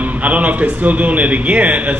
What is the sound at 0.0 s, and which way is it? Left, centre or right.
A man's voice, right.